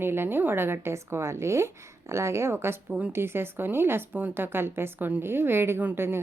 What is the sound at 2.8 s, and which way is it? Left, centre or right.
Speech, right.